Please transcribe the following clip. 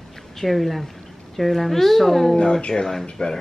Cherry lime. Cherry lime is so. No, cherry lime's better.